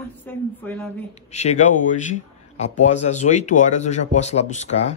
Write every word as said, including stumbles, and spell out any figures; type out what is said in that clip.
Você não foi lá ver? Chega hoje, após as oito horas eu já posso ir lá buscar.